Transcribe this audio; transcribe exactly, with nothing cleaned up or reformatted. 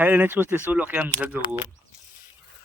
નથી પૂછતી સુલો કેમ જગવવો.